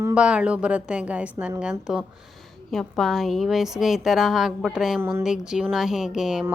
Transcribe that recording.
ಅಳು ಬರುತ್ತೆ ಗಾಯ್ಸ್ ನನಗಂತೂ. ಯಪ್ಪ, ಈ ವಯಸ್ಸಿಗೆ ಈ ಥರ ಆಗಿಬಿಟ್ರೆ ಮುಂದಕ್ಕೆ ಜೀವನ ಹೇಗೆ?